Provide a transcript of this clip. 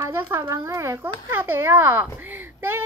가죽 가방을 꼭 사세요. 네.